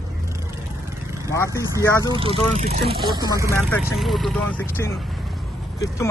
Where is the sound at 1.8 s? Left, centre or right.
Centre.